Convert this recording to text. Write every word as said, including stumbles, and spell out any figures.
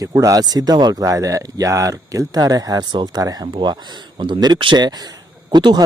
ಕೂಡ ಸಿದ್ಧವಾಗ್ತಾ ಇದೆ. ಯಾರು ಗೆಲ್ತಾರೆ, ಯಾರು ಸೋಲ್ತಾರೆ ಎಂಬುವ ಒಂದು ನಿರೀಕ್ಷೆ, ಕುತೂಹಲ.